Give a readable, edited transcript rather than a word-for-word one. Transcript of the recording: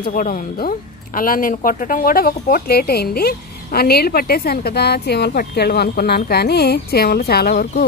కూడా ఉందో. అలా నేను కొట్టడం కూడా ఒక పూట లేట్ అయింది. నీళ్లు పట్టేశాను కదా, చీమలు పట్టుకెళ్ళం అనుకున్నాను, కానీ చీమలు చాలా వరకు.